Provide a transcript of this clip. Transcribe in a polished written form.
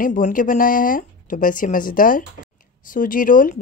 भून के बनाया है। तो बस ये मज़ेदार सूजी रोल।